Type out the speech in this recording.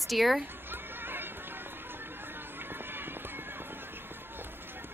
Year.